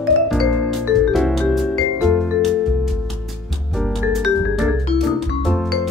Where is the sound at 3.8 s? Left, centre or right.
Centre.